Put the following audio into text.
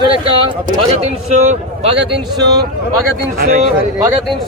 টাকা, বাঘা 300, বাঘা 300, বাঘা 300, বাঘা 300।